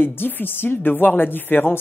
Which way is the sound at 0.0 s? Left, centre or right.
Left.